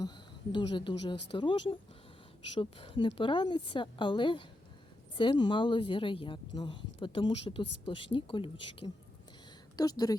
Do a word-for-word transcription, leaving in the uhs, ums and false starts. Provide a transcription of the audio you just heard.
Дуже-дуже осторожно, щоб не поранитися, але це маловероятно, тому що тут сплошні колючки. Тож, дорогі